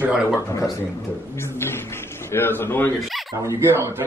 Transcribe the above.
How it worked from cutscene to. Yeah, it's annoying as Now when you get on the